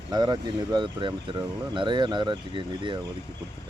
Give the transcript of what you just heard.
நகராட்சி நிர்வாகத்துறை அமைச்சர் அவர்களும் நிறைய நகராட்சிக்கு நிதியை ஒதுக்கி கொடுத்துருக்காங்க.